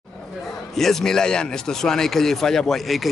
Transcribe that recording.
Yes, mi Lion, esto es Swan, a.k.a. Fireboy, a.k.a.